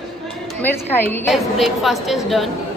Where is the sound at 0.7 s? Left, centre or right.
Centre.